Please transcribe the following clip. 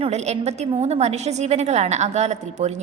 83 മനുഷ്യജീവനുകളാണ് അകാലത്തിൽ പൊലിഞ്ഞു.